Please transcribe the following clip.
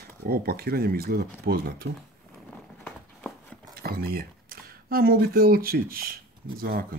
Ovo pakiranje mi izgleda poznato, ali nije. A, mobitelčić. Zakon.